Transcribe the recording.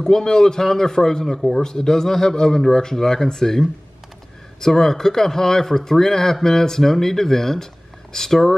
One meal at a time, they're frozen, of course. It does not have oven directions that I can see. So we're gonna cook on high for 3.5 minutes, no need to vent. Stir.